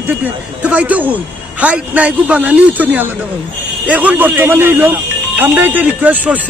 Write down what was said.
তো পাইতো কই? হাইট নাই, এগু বানানি হইতো নি আলাদাভাবে। এখন বর্তমানে হইলো আমরা এটা রিকোয়েস্ট করছি।